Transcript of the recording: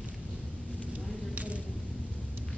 Mines are full.